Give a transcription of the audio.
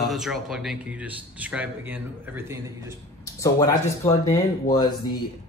Those are all plugged in. Can you just describe again everything that you just... So what I just plugged in was the